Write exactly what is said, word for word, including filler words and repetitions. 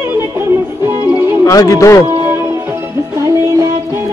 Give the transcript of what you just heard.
Agi dolo.